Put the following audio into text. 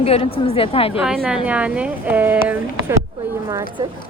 Görüntümüz yeter diye Aynen yani. Şöyle koyayım artık.